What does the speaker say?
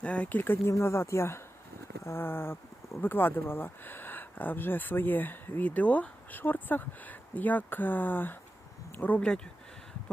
Кілька днів назад я викладувала вже своє відео в шорцах, як роблять.